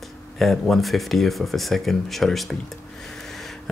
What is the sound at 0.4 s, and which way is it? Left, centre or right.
Speech, centre.